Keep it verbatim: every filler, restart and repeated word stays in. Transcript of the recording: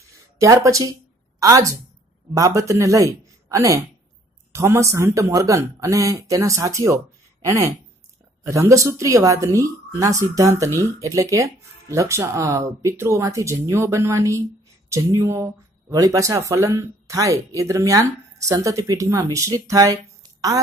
ત્યાર પછી આ જ બાબતને લઈ અને થોમસ હન્ટ મોર્ગન અને તેના સાથીઓ એણે રંગસૂત્રીયવાદની ના સિદ્ધાંતની, એટલે કે લક્ષ પિતૃઓમાંથી જન્યુઓ બનવાની, જન્યુઓ વળી પાછા ફલન થાય એ દરમિયાન સંતતિ પેઢીમાં મિશ્રિત થાય, આ.